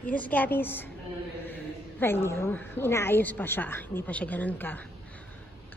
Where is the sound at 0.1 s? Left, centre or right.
Centre.